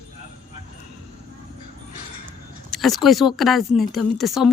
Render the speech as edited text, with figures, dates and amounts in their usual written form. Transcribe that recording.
આજ કોઈ છોકરા જ નથી, અમે તો.